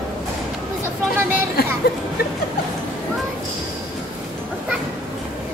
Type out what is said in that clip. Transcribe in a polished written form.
Was it from America? What?